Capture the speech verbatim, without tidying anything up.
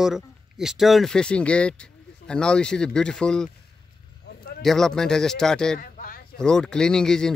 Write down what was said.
Eastern facing gate, and now you see the beautiful development has started. Road cleaning is in.